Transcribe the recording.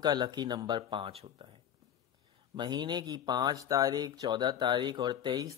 का lucky number 5 होता है। महीने की 5 तारीख, 14 तारीख और 23।